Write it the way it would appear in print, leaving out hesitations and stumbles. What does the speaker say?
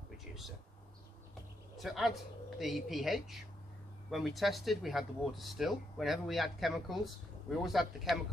reducer. To add the pH, when we tested, we had the water still. Whenever we add chemicals, we always add the chemical.